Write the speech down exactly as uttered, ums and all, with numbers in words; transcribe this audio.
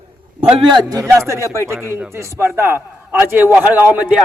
भव्य जिल्हास्तरीय बैठकीची स्पर्धा आज हे वहाळगावामध्ये.